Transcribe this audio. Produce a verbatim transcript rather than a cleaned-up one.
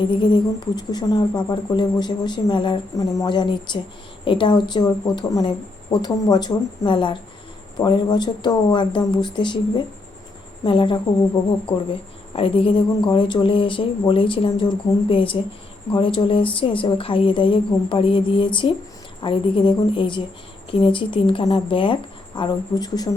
এদিকে দেখুন পুচকুসোনা ওর পাপার কোলে বসে বসে মেলার মানে মজা নিচ্ছে। এটা হচ্ছে ওর প্রথম মানে প্রথম বছর মেলার, পরের বছর তো ও একদম বুঝতে শিখবে, মেলাটা খুব উপভোগ করবে। আর এদিকে দেখুন ঘরে চলে এসেই বলেইছিলাম যে ওর ঘুম পেয়েছে, ঘরে চলে এসছে, এসে ওকে খাইয়ে দাইয়ে ঘুম পাড়িয়ে দিয়েছি। আর এদিকে দেখুন এই যে কিনেছি তিনখানা ব্যাগ, আর ওই পুচকুসোনা।